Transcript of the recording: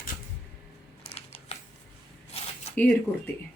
ഈ ഒരു കുർത്തി.